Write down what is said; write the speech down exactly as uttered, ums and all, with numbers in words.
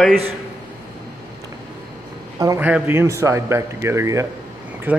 Anyways, I don't have the inside back together yet because I